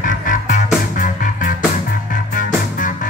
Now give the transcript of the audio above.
(no speech)